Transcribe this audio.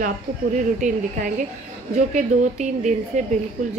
आपको पूरी रूटीन दिखाएंगे, जो कि 2-3 दिन से बिल्कुल।